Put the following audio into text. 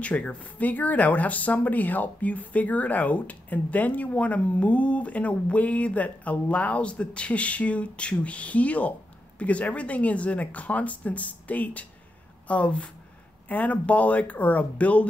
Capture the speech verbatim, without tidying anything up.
Trigger. Figure it out, have somebody help you figure it out, and then you want to move in a way that allows the tissue to heal, because everything is in a constant state of anabolic or a building.